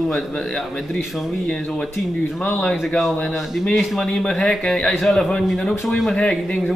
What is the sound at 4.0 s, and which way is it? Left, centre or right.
Speech, centre.